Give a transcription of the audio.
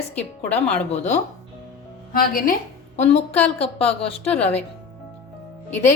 Skip ಕೂಡ ಮಾಡ್ಬೋದು. ಹಾಗೆಯೇ ಒಂದು 3/4 ಕಪ್ ಆಗುವಷ್ಟು ರವೆ. ಇದೇ.